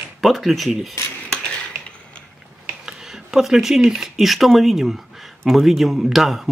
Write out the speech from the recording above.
Подключились. Подключились. И что мы видим? Мы видим, да,